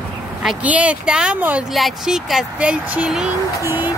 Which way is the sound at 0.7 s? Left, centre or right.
Centre.